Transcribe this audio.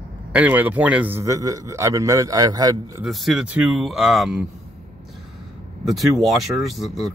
Anyway, the point is that I've had the two washers, the